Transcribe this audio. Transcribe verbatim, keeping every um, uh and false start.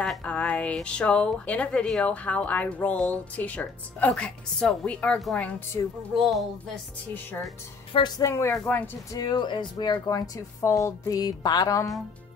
That I show in a video how I roll t-shirts. Okay, so we are going to roll this t-shirt. First thing we are going to do is we are going to fold the bottom.